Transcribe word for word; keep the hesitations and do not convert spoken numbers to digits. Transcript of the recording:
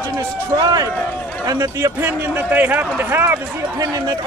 Indigenous tribe, and that the opinion that they happen to have is the opinion that